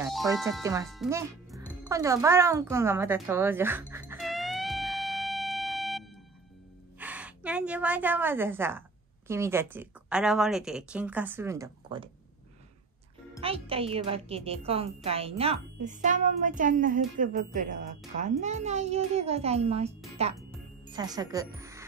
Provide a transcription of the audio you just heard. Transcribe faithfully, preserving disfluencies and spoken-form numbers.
超えちゃってますね。今度はバロンくんがまた登場。なんでわざわざさ、君たち現れて喧嘩するんだ、ここで。はい、というわけで今回のうさももちゃんの福袋はこんな内容でございました。早速。